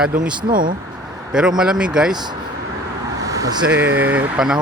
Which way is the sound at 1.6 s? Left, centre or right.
Centre.